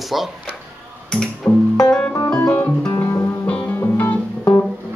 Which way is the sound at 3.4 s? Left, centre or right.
Left.